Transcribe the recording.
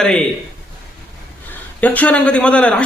ಯಕ್ಷರಂಗದ ಮೊದಲ.